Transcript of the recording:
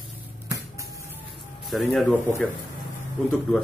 Jadinya dua pocket untuk dua.